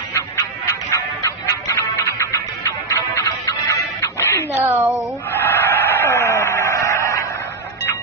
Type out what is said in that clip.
No.